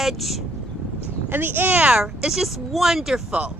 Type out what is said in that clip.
And the air is just wonderful.